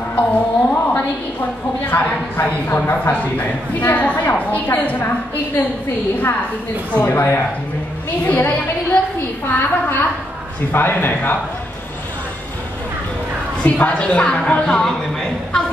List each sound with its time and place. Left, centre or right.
0.1 s a woman's voice: left
7.1 s a woman's voice: left
8.3 s a woman's voice: left
13.7 s a woman's voice: left